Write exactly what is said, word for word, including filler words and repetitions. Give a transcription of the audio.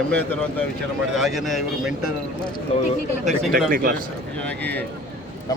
ಹೆಮ್ಮೆ ತರುವಂಥ ವಿಚಾರ ಮಾಡಿದೆ. ಹಾಗೇನೆ ಇವರು ಮೆಂಟರ್ ಟೆಕ್ನಿಕಲ್ ಆಗಿ.